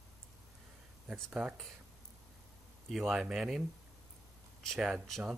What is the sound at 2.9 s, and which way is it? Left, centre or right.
Speech, centre.